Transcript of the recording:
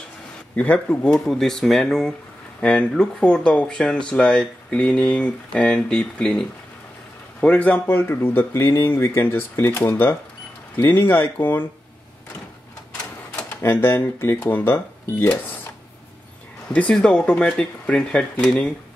You have to go to this menu and look for the options like cleaning and deep cleaning. For example, to do the cleaning, we can just click on the cleaning icon and then click on the yes. This is the automatic printhead cleaning.